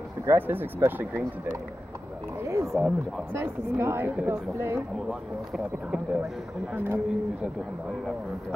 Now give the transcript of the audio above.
The grass is especially green today. It is. So is the sky, blue.